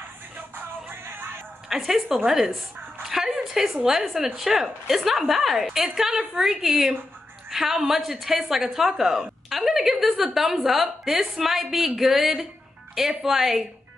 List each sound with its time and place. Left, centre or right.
0.6 s music: right
1.7 s a woman's voice: centre
3.0 s dog: centre
3.5 s a woman's voice: centre